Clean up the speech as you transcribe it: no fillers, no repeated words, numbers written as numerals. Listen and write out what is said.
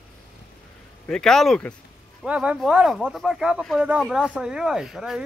Vem cá, Lucas. Ué, vai embora, volta pra cá pra poder dar um abraço aí, ué. Peraí.